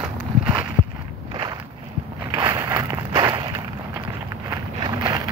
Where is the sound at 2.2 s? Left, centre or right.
Centre.